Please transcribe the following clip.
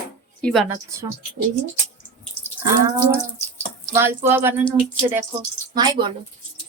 কি বানাচ্ছ? মালপোয়া বানানো হচ্ছে, দেখো মাই বলো।